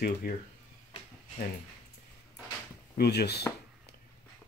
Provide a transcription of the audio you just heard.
Seal here, and we'll just